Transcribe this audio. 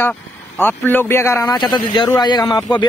आप लोग भी अगर आना चाहते हैं तो जरूर आइएगा। हम आपको अभी।